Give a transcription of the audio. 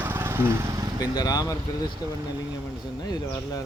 இப்போ இந்த ராமர் பிரதிஷ்டை பண்ண லிங்கம்னு சொன்னால் இதில் வரலாறு.